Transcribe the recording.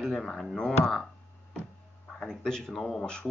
عن نوع هنكتشف ان هو مشهور.